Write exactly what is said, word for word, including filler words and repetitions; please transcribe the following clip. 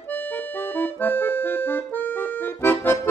(no speech)